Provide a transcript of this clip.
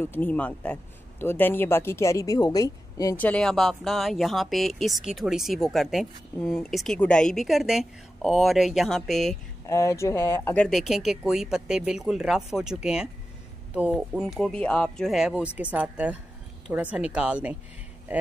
उतनी ही मांगता है। तो then ये बाकी क्यारी भी हो गई। चलें अब आप ना यहाँ पे इसकी थोड़ी सी वो कर दें, इसकी गुडाई भी कर दें। और यहाँ पे जो है अगर देखें कि कोई पत्ते बिल्कुल रफ़ हो चुके हैं तो उनको भी आप जो है वो उसके साथ थोड़ा सा निकाल दें।